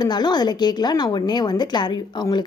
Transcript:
இருந்தாலும் அதில் கேட்கலாம். நான் உடனே வந்து உங்களுக்கு.